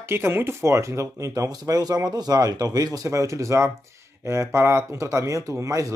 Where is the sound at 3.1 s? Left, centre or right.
Right.